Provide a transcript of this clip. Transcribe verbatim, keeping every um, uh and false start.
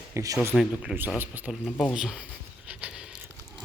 Якщо знайду ключ, зараз поставлю на паузу.